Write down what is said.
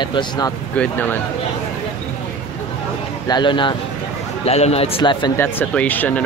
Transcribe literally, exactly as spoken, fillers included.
It was not good naman. Lalo na, lalo na it's life and death situation.